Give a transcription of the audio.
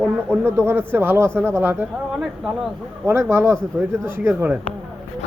অন্য দোকানের চেয়ে ভালো আছে না বালাহাটের? হ্যাঁ, অনেক ভালো আছে। অনেক ভালো আছে তো, এটা তো স্বীকার করেন।